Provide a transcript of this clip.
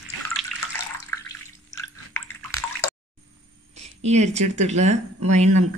ഈ അരിച്ചെടുത്തിട്ടുള്ള വൈൻ നമുക്ക്